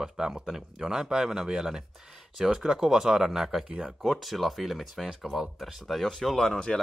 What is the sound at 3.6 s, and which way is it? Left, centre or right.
Speech, right.